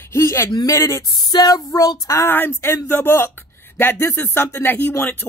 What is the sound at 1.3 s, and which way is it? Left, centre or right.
Child singing, left.